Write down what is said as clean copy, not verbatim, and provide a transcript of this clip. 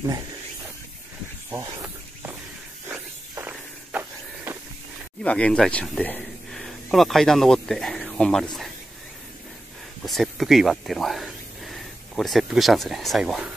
ね。今現在地なんで、これは階段登って本丸ですね。切腹岩っていうのは、これ切腹したんですよね、最後は。